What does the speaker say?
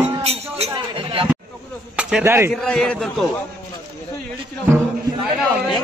చిర్ర ఏడు దొరకవు.